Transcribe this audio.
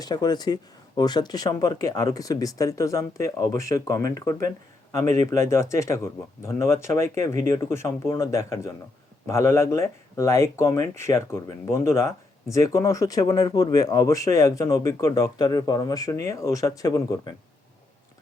চেষ্টা করেছি। ঔষধটি সম্পর্কে আরও কিছু বিস্তারিত জানতে অবশ্যই কমেন্ট করবেন, আমি রিপ্লাই দেওয়ার চেষ্টা করব। ধন্যবাদ সবাইকে ভিডিওটুকু সম্পূর্ণ দেখার জন্য। ভালো লাগলে like, comment, share করবেন। বন্ধুরা, যে কোনো ওষুধ সেবনের পূর্বে অবশ্যই একজন অভিজ্ঞ ডক্টরের পরামর্শ নিয়ে ঔষধ সেবন করবেন।